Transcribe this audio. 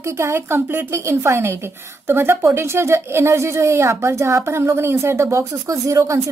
क्या है, completely infinite है। तो मतलब पोटेंशियल एनर्जी जो है यहाँ पर, जहां पर हम लोगों ने inside the box उसको जीरो कंसीडर।